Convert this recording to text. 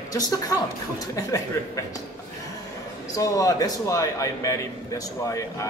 Just come to LA Revenge. So that's why I met him. That's why.